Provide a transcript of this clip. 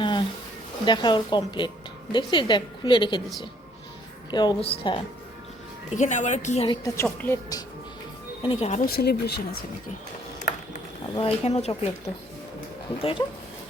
দেখা ওর কমপ্লিট। দেখছিস, দেখ খুলে রেখে দিছে, কি অবস্থা। এখানে আবার কি আরেকটা চকলেট, এখানে কি আরও সেলিব্রেশন আছে নাকি? আবার এখানেও চকলেট তো, খুলতো এটা।